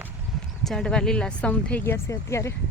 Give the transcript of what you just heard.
ઝાડવા લીલા સમ થઈ ગયા છે અત્યારે.